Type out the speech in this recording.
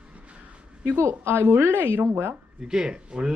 이거, 아, 원래 이런 거야? 이게 원래.